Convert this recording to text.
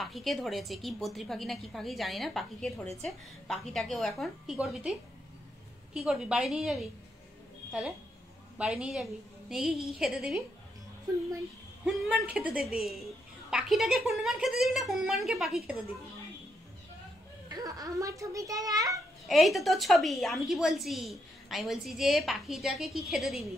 পাখিকে ধরেছে, কি বদ্রি পাখি না কি পাখি জানি না, পাখিকে ধরেছে। পাখিটাকে ও এখন কি করবি তুই? কি করবি? বাড়ি নিয়ে যাবি? তাহলে বাড়ি নিয়ে যাবি, নিয়ে গিয়ে কি খেতে দিবি? হনুমান। হনুমান খেতে দেবে। পাখিটাকে হনুমান খেতে দিবি না হনুমানকে পাখি খেতে দিবি? আমার ছবিটা। এই তো তোর ছবি। আমি কি বলছি? আমি বলছি যে পাখিটাকে কি খেতে দিবি?